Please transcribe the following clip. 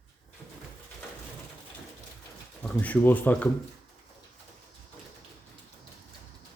Bakın şu boz takım.